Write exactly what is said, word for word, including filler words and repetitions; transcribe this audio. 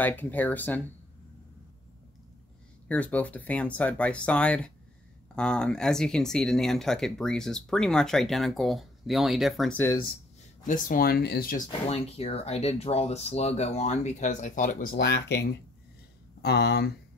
Comparison. Here's both the fans side by side. Um, as you can see, the Nantucket Breeze is pretty much identical. The only difference is this one is just blank here. I did draw this logo on because I thought it was lacking. Um,